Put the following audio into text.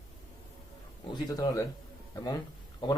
Usi Troller এবং।